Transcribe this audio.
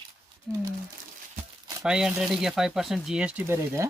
500ಗೆ 5% GST ಬೇರೆ ಇದೆ.